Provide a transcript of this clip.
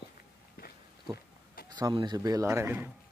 तो सामने से बेल आ रहा है देखो।